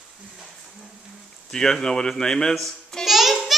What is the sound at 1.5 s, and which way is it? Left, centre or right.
A child's voice, centre.